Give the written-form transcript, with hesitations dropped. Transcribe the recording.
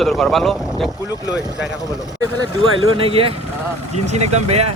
ঘৰ পালো, এতিয়া কুলুক লৈ যাই থাকো বোলো। এইফালে দু আহিলো নেকি, দিন চিন একদম বেয়া।